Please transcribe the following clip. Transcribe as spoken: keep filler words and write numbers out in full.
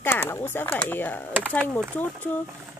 Cả nó cũng sẽ phải chênh một chút chứ.